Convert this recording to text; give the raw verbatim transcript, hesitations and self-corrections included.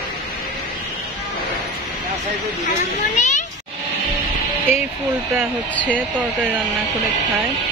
এই ফুলটা হচ্ছে তরকারি রান্না করে খায়।